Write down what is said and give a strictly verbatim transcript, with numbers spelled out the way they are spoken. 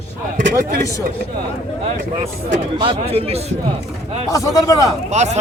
পঁয়ত্রিশশো। পাঁচচল্লিশশো। পাঁচ হাজার বেড়া। পাঁচ।